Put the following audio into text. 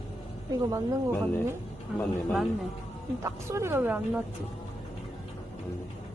이거 맞는 거 맞네. 같네? 맞네, 맞네. 맞네. 딱 소리가 왜 안 났지? 맞네.